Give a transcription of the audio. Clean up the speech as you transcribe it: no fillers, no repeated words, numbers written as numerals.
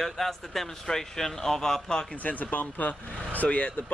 That's the demonstration of our parking sensor bumper. So yeah, the